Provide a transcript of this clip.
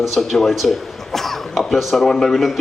सज्ज व्हायचंय. आपल्या सर्वांना विनंती.